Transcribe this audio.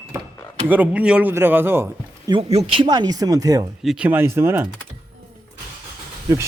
이거를 문 열고 들어가서 요 키만 있으면 돼요. 이 키만 있으면은 이렇게.